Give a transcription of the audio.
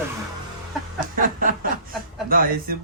Да, если.